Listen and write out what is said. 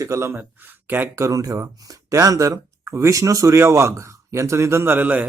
कलम आहेत, कॅग करून ठेवा. त्यानंतर विष्णू सूर्या वाघ यांचं निधन झालेलं आहे.